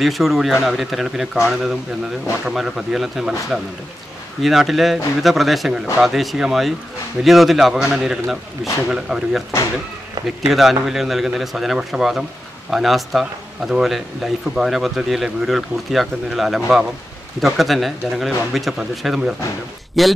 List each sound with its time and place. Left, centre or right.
0.0 s speech: centre
10.2 s speech: right
10.5 s speech: centre